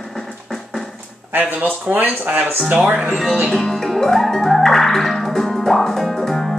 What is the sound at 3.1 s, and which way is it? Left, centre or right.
Speech, centre.